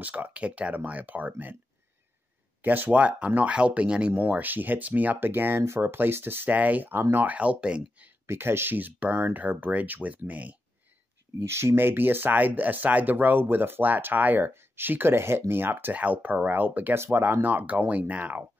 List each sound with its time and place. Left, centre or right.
0.0 s speech: right
2.6 s speech: right
2.9 s speech: right
6.9 s speech: right
7.2 s speech: centre
8.3 s speech: right
11.3 s speech: right
16.9 s speech: right